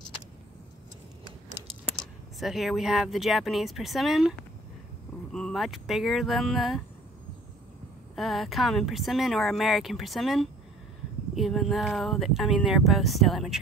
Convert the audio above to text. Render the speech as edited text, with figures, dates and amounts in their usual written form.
So here we have the Japanese persimmon, much bigger than the common persimmon or American persimmon, even though, I mean, they're both still immature.